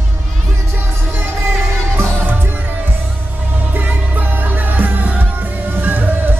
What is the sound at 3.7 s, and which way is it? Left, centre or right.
Music, right.